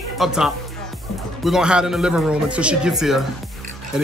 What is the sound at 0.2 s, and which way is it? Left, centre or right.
A man's voice, centre.